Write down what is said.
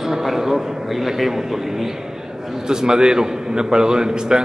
Un aparador ahí en la calle Motolinía. Esto es Madero, un aparador en el que está.